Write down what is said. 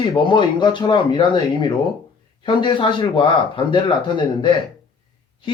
뭐뭐인 것처럼 이라는 의미로 현재 사실과 반대를 나타내는데.